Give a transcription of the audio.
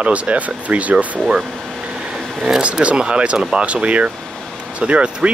F304. And let's look at some of the highlights on the box over here. So there are three